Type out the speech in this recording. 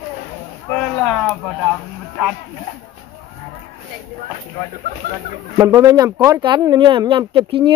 มันบ่แม่นยามกอดกันเนี่ย ยามเก็บขี้เหงื่อ